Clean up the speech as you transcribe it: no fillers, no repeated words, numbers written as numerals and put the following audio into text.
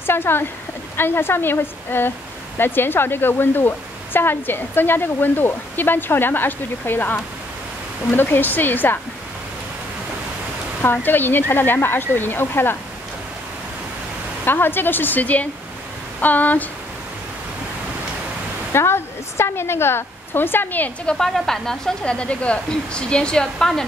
向上按一下上面会来减少这个温度，向下增加这个温度，一般调220度就可以了啊。我们都可以试一下。好，这个已经调到220度，已经 OK 了。然后这个是时间，然后下面那个从下面这个发热板呢升起来的这个时间是要8秒。